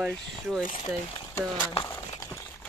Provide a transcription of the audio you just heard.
Большой стоит.